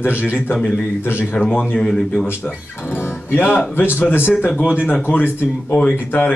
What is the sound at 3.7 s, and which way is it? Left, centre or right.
Speech, left.